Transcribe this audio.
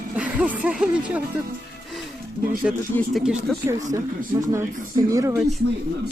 Нічого тут. Дивіться, тут є такі штуки, ось, можна сканувати.